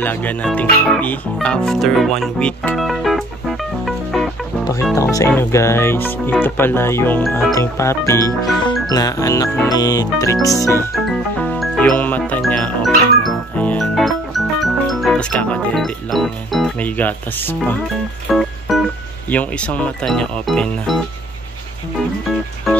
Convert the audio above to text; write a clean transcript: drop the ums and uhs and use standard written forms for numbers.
Alaga nating puppy after 1 week. Pakita ko sa inyo guys, ito pala yung ating puppy na anak ni Trixie. Yung mata niya open na, ayan. Tapos kakadede lang niya, may gatas pa. Yung isang mata niya open na.